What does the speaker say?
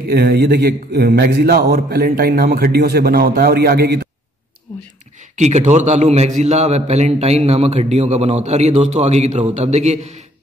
ये देखिए मैक्सिला और पैलेंटाइन नामक हड्डियों से बना होता है और ये आगे की कठोर तालु मैक्सिला व पैलेंटाइन नामक हड्डियों का बना होता है और ये दोस्तों आगे की तरफ होता है। अब देखिए।